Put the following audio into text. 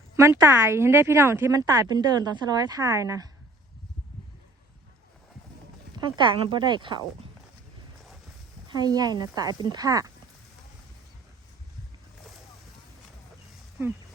มันตาย เห็นได้พี่น้อง ที่มันตายเป็นเดิ่นตอนสะร้อยถ่ายนะ ทางกลางนะบ่ได้เขา ไฮ่ใหญ่นะตายเป็นภาค